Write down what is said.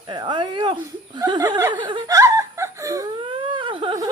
അയ്യോ.